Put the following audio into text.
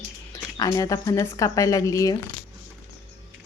आणि आता फणस कापायला लागली आहे.